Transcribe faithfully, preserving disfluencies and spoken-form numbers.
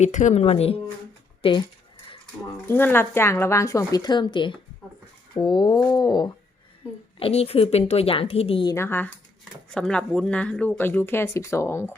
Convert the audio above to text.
ปิดเทอมมันวันนี้เต เงินรับจ้างระหว่างช่วงปิดเทอมเต โอ้ ไอ้นี่คือเป็นตัวอย่างที่ดีนะคะ สำหรับวุ้นนะ ลูกอายุแค่สิบสอง